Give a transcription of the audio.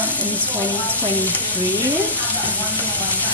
In 2023.